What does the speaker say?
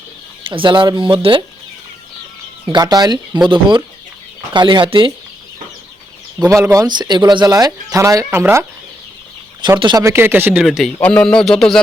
জেলার মধ্যে ঘাটাইল, মধুপুর, কালিহাতী, গোপালগঞ্জ এগুলো জেলায় থানায় আমরা শর্ত সাপেক্ষে cash on delivery দিই। অন্য অন্য যত জেলা।